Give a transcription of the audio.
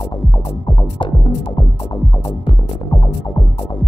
(no speech)